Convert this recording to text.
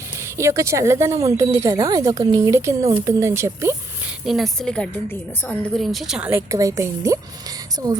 ఈ యొక్క చల్లదనం ఉంటుంది కదా, ఇది ఒక నీడ కింద ఉంటుందని చెప్పి నేను అస్సలు గడ్డిని తీయను. సో అందు గురించి చాలా ఎక్కువైపోయింది. సో.